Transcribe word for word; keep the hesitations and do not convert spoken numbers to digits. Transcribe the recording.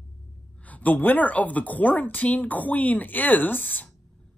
The winner of the Quarantine Queen is...